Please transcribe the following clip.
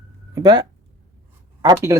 இப்போ ஆப்டிக்கல்.